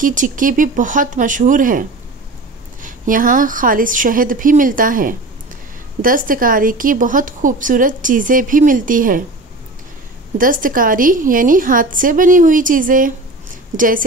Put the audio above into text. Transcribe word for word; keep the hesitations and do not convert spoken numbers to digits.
की चिक्की भी बहुत मशहूर है। यहाँ खालिस शहद भी मिलता है। दस्तकारी की बहुत खूबसूरत चीज़ें भी मिलती है। दस्तकारी यानी हाथ से बनी हुई चीज़ें, जैसे।